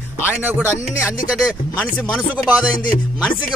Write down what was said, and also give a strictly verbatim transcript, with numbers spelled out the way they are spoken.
ఆయన కూడా అన్ని, అందుకంటే మనిషి మనసుకు బాధ అయింది, మనిషికి.